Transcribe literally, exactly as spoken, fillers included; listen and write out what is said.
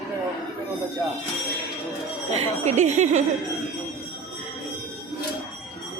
கிட்டி.